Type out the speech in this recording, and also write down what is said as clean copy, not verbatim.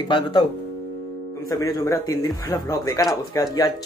एक बात बताओ, तुम सभी ने जो मेरा 3 दिन वाला व्लॉग देखा ना, उसके बाद यार।